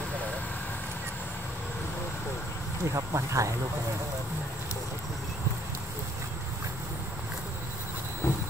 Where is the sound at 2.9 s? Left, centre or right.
Right.